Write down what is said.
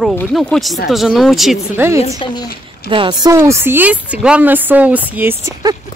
Ну, хочется тоже научиться, да ведь? Да, соус есть, главное, соус есть.